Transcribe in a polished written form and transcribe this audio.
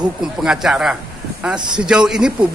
Hukum pengacara. Sejauh ini publik.